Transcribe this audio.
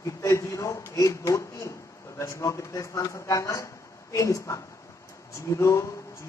कितने 0 1 2 3, तो दशमलव कितने स्थान सरकारना है? 3 स्थान। 0।